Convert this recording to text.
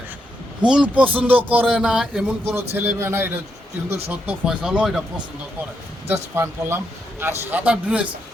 ফুল পছন্দ করে না এমন কোনো ছেলে মেয়ে না, এটা কিন্তু সত্য। ফয়সালও এটা পছন্দ করে, জাস্ট ফান করলাম। আর সাদা ড্রেস।